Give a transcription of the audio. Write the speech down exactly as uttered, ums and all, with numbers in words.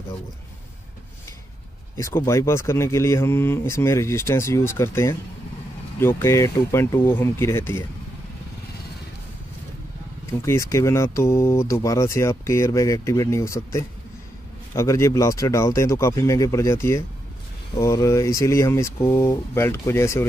लगा हुआ है। इसको बाईपास करने के लिए हम इसमें रेजिस्टेंस यूज़ करते हैं जो कि two point two ohm की रहती है, क्योंकि इसके बिना तो दोबारा से आपके एयरबैग एक्टिवेट नहीं हो सकते। अगर ये ब्लास्टर डालते हैं तो काफ़ी महंगे पड़ जाती है और इसीलिए हम इसको बेल्ट को जैसे।